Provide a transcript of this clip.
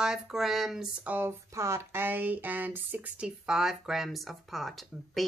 Grams of part A and 65 grams of part B.